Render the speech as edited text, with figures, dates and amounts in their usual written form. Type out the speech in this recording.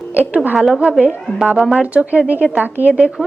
একটু ভালোভাবে বাবা মায়ের চোখের দিকে তাকিয়ে দেখুন।